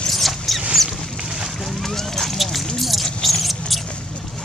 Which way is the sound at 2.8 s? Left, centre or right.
Centre.